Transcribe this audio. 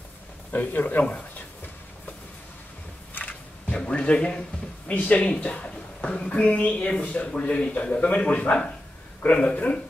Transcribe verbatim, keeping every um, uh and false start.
이런, 이런 거라고 하죠. 물리적인 미시적인 입자, 아주 극미의 물리적인 입자, 어떤 건지 모르지만 그런 것들은.